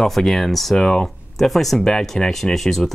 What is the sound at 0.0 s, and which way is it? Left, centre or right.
Speech, centre.